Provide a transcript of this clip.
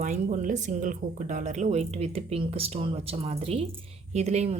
ஐம்பொன்னில் single hook டாலரில் white with pink stone வச்ச மாதிரி. இதுலேயும்.